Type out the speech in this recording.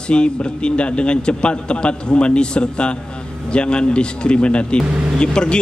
Bertindak dengan cepat, tepat, humanis, serta jangan diskriminatif. Pergi.